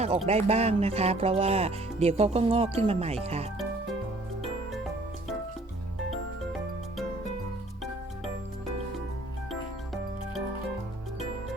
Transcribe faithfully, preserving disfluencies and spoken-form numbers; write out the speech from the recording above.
ออกได้บ้างนะคะ เพราะว่าเดี๋ยวเขาก็งอกขึ้นมาใหม่ค่ะ